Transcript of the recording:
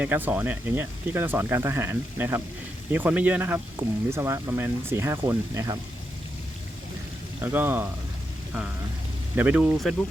นการสอนเนี่ยอย่างเงี้ยพี่ก็จะสอนการทหารนะครับ มีคนไม่เยอะนะครับ กลุ่มวิศวะประมาณ4-5 คนนะครับ แล้วก็ เดี๋ยวไปดู Facebook.